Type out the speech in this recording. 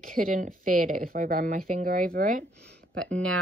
Couldn't feel it if I ran my finger over it, but now